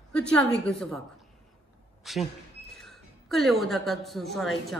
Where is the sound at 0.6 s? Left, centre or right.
Centre.